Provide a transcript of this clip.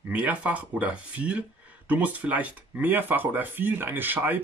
Mehrfach oder viel. Du musst vielleicht mehrfach oder viel deine Scheibe